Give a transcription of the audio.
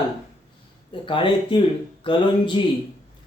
काळे तीळ, कलोंजी.